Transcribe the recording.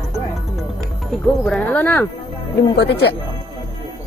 Tigo kuburan. Halo, Nang. Di muko tu, Cek.